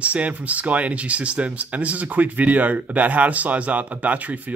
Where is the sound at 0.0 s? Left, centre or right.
Right.